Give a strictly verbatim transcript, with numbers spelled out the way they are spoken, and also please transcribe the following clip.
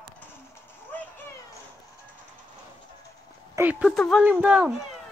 Hey, put the volume down.